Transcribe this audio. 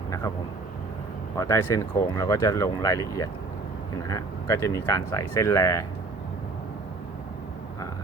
นะครับผม พอได้เส้นโครงเราก็จะลงรายละเอียด เห็นไหมฮะก็จะมีการใส่เส้นแล